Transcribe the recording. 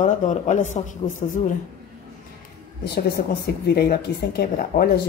Adoro, adoro. Olha só que gostosura. Deixa eu ver se eu consigo virar ele aqui sem quebrar. Olha, gente.